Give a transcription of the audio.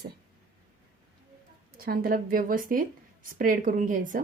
छान त्याला व्यवस्थित स्प्रेड करून घ्यायचं.